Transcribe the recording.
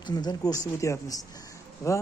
Butunidan ko'rsatib o'tyapmiz. Va.